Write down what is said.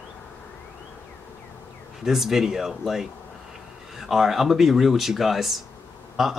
This video, like, alright, I'm gonna be real with you guys.